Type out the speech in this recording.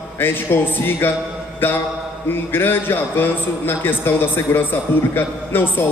A gente consiga dar um grande avanço na questão da segurança pública, não só.